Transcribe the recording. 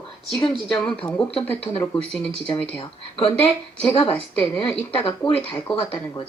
지금 지점은 변곡점 패턴으로 볼 수 있는 지점이 돼요. 그런데 제가 봤을 때는 이따가 꼬리 달 것 같다는 거죠.